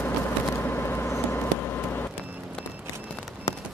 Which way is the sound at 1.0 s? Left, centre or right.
Left.